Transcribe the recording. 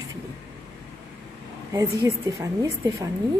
Fille. هذه ستيفاني. ستيفاني.